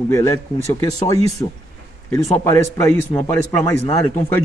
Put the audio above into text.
elétrico, não sei o que, só isso. Ele só aparece pra isso, não aparece pra mais nada. Então fica